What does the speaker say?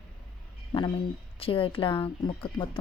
మనం మంచిగా ఇట్లా ముక్కకు మొత్తం.